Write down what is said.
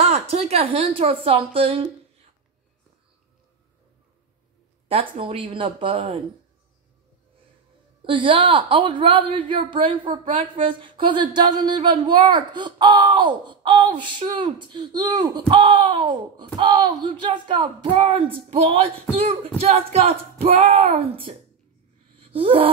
Take a hint or something. That's not even a burn. Yeah, I would rather eat your brain for breakfast because it doesn't even work. Oh, shoot. You just got burned, boy. You just got burned. Yeah.